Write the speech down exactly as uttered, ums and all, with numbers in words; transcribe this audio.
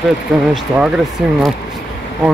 Petka nešto agresivno.